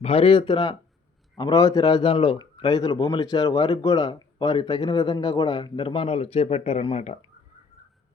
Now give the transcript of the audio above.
భారీ ఎత్తున అమరావతి రాజధానిలో రైతులు భూములు ఇచ్చారు. వారికి కూడా వారికి తగిన విధంగా కూడా నిర్మాణాలు చేపట్టారనమాట.